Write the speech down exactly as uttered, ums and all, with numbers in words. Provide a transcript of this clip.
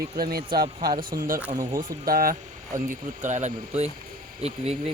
परिक्रमेचा फार सुंदर अनुभवसुद्धा अंगीकृत करायला मिळतोय. एक वेगवेगळ्या.